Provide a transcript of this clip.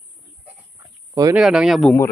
Oh, ini kandangnya Bumur.